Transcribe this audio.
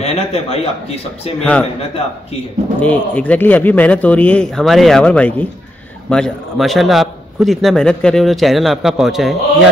मेहनत है भाई आपकी, सबसे मेन मेहनत है आपकी है। नहीं एग्जैक्टली अभी मेहनत हो रही है हमारे यावर भाई की। माशाल्लाह आप खुद इतना मेहनत कर रहे हो, जो चैनल आपका पहुंचा है ये।